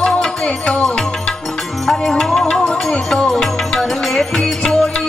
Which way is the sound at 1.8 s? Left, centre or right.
Centre.